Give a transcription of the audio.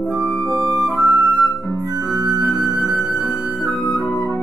(no speech)